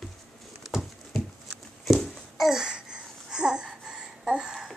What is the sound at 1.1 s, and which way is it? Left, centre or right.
Babbling, centre.